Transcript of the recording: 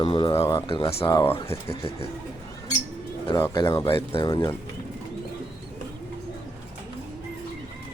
Muna ang aking asawa. Pero okay lang, mabait na yun.